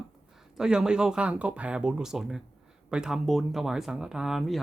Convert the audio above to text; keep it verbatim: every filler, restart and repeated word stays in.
ถ้ายังไม่เข้าข้างก็แผ่บุญกุศลเนี่ยไปทำบุญถวายสังฆทานวิหาร